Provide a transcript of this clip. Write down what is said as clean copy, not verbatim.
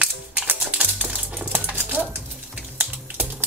Oh.